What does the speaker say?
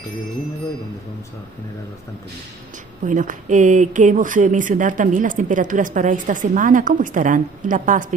Periodo húmedo y donde vamos a generar bastante luz. Bueno, queremos mencionar también las temperaturas para esta semana. ¿Cómo estarán en La Paz?